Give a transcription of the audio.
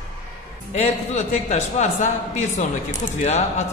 Eğer kutuda tek taş varsa bir sonraki kutuya.